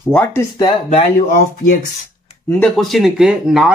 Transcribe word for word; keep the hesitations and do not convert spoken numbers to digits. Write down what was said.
What is the value of x? இந்த கொஸ்டினுக்கு நாலு.